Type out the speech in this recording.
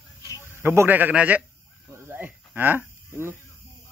Hubog na ka kanaje? Ha?